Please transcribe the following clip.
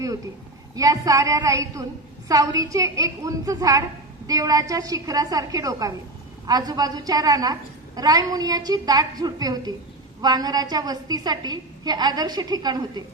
होती. या साऱ्या राईतून सावरीचे एक उंच झाड देवळाच्या शिखरासारखे डोकावे. आजूबाजूच्या रानात रायमुनियाची दाट झुडपे होती. वानराच्या वस्तीसाठी हे आदर्श ठिकाण होते.